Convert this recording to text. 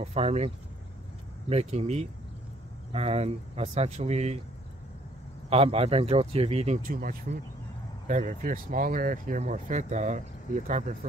Farming, making meat, and essentially I've been guilty of eating too much food. If you're smaller, if you're more fit, your carbon.